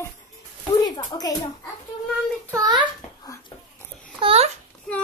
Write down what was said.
Urywa, okej, no. A tu mamy to. To. No.